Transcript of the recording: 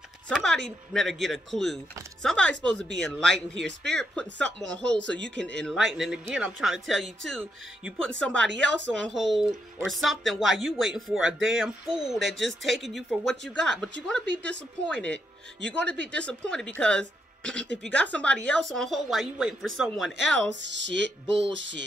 Somebody better get a clue. Somebody's supposed to be enlightened here. Spirit putting something on hold so you can enlighten. And again, I'm trying to tell you too, you putting somebody else on hold or something while you waiting for a damn fool that just taking you for what you got. But you're going to be disappointed. You're going to be disappointed because if you got somebody else on hold while you waiting for someone else, shit, bullshit.